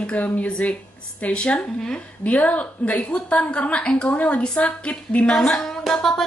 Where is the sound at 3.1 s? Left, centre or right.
Left.